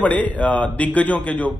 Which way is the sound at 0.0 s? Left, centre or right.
Left.